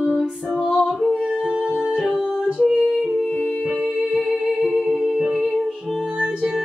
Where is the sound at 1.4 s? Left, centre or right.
Centre.